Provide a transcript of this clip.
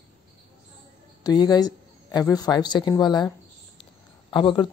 तो ये guys every 5 second वाला है। अब अगर